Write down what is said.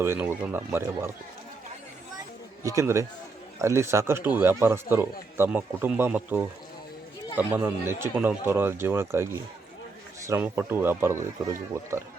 ಎನ್ನುವುದನ್ನು ಮರೆಯಬಾರದು. ಏಕೆಂದರೆ ಅಲ್ಲಿ ಸಾಕಷ್ಟು ವ್ಯಾಪಾರಸ್ಥರು ತಮ್ಮ ಕುಟುಂಬ ಮತ್ತು ತಮ್ಮನ್ನು ನೆಚ್ಚಿಕೊಂಡಂಥವರ ಜೀವನಕ್ಕಾಗಿ ಶ್ರಮಪಟ್ಟು ವ್ಯಾಪಾರದಲ್ಲಿ ತೊಡಗಿಕೊಳ್ಳುತ್ತಾರೆ.